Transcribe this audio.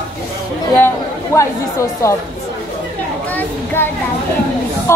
Yeah, why is it so soft? Because God has.